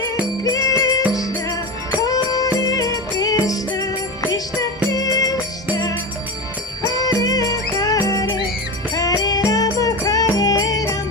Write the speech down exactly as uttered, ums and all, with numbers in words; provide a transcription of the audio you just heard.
Krishna, Hare Krishna, Krishna Krishna, Hare Hare, Hare Rama, Hare Rama.